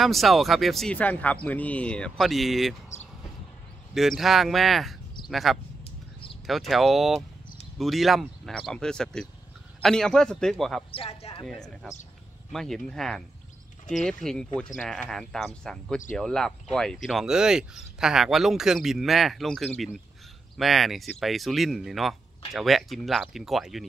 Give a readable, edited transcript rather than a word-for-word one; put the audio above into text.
ยามเช้าครับ FC แฟนคลับ มื้อนี้พอดีเดินทางมานะครับ แถวแถวบุรีรัมย์นะครับ อำเภอสตึก อันนี้อำเภอสตึกบ่ครับ จ้า จ้า นี่นะครับ มาเห็นฮ้านเจ๊เพ็งโภชนาอาหารตามสั่ง ก๋วยเตี๋ยวลาบก้อย พี่น้องเอ้ย ถ้าหากว่าลงเครื่องบินมา ลงเครื่องบินมานี่สิไปสุรินทร์นี่เนาะ จะแวะกินลาบกินก้อยอยู่นี่